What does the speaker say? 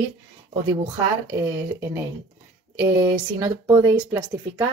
O dibujar en él. Si no podéis plastificar,